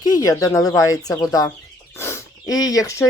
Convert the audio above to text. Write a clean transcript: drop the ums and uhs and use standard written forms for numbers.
Є, де наливається вода. І якщо